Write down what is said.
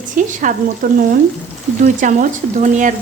স্বাদ মতো নুন, 2 চামচ ধনিয়ার।